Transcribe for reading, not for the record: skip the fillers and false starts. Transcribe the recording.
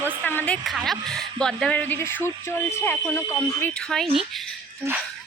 অবস্থা আমাদের খারাপ। বদ্দাবের ওদিকে শ্যুট চলছে, এখনও কমপ্লিট হয়নি। তো।